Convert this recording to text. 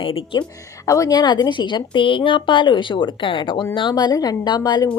ആയിരിക്കും. അപ്പോൾ ഞാൻ അതിന് ശേഷം തേങ്ങാപ്പാൽ ഒഴിച്ച് കൊടുക്കുകയാണ് കേട്ടോ. ഒന്നാം പാലും രണ്ടാം പാലും.